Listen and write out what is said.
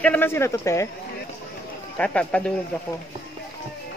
Kalamansi na to, te. Padurog ako.